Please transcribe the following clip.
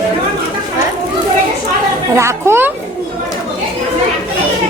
রাখো।